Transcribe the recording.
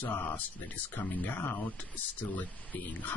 Exhaust that is coming out, still it being